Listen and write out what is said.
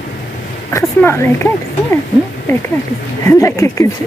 خصنا العكاكز، العكاكز، العكاكز.